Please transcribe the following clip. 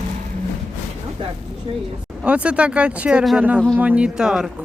Ну так, dzisiaj jest. Оце така черга на гуманітарку.